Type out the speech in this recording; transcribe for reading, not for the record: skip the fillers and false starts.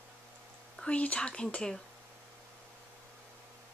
Who are you talking to?